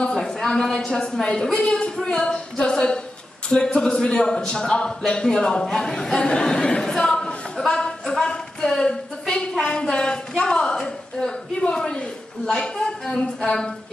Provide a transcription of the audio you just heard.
Snowflakes. And then I just made a video tutorial, just said, click to this video and shut up, let me alone. Yeah? And so, but the thing came that, yeah, well, people really liked it, and.